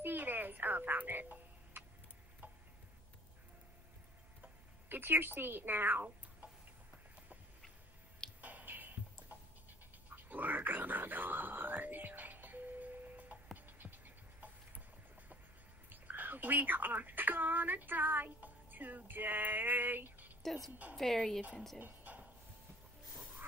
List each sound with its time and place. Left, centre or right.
0.0 s music: right
4.4 s speech: right
8.4 s music: right
10.1 s a sound: right
15.9 s speech: right
20.4 s a woman's voice: centre
21.7 s a sound: right